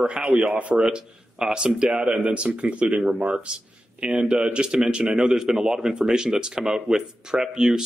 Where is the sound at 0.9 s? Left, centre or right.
Right.